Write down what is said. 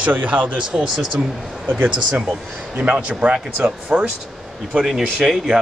Show you how this whole system gets assembled. You mount your brackets up first, you put in your shade, you have